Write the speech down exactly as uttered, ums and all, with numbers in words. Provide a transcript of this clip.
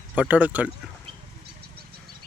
Pattadakal.